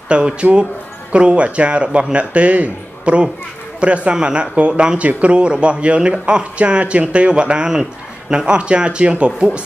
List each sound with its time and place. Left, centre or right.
0.1 s a man's voice: right